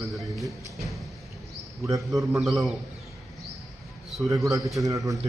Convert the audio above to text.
జరిగింది. గుడిహత్నూర్ మండలం సూర్యగూడకు చెందినటువంటి